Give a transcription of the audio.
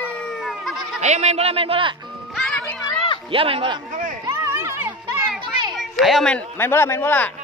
Ayo main bola, main bola. Ya, main bola. Ayo main bola, main bola.